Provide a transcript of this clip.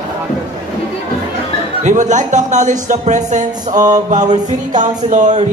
We would like to acknowledge the presence of our City Councilor,